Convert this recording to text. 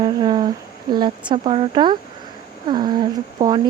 আর lachha paratha আর পনির।